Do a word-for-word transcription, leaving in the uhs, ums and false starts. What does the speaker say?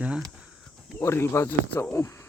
वरील बाजूचा.